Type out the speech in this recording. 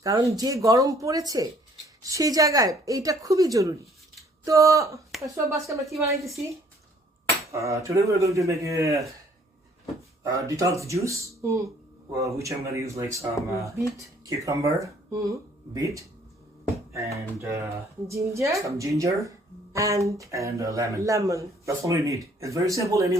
কারণ যে গরম পড়েছে সেই জায়গায় এইটা খুবই জরুরি। তো সব আজকে আমরা কি বানাইতেছি? Today we're going to make a detox juice, which I'm going to use like some beet, cucumber, beet, and ginger, some ginger and and lemon. Lemon. That's all you need. It's very simple. Any